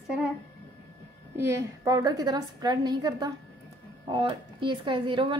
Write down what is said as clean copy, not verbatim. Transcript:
है, ये पाउडर की तरह स्प्रेड नहीं करता। और ये इसका 01।